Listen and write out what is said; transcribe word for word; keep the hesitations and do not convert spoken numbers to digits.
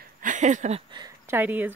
Tidy his